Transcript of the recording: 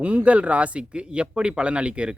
உங்கள் ராசிக்கு எப்படி பலனளிக்க இருக்கு?